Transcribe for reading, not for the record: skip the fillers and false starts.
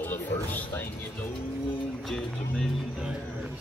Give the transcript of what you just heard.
The first thing you know, old Jed's a millionaire.